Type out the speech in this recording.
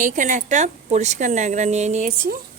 এইখানে একটা পরিষ্কার ন্যাকড়া নিয়ে নিয়েছি।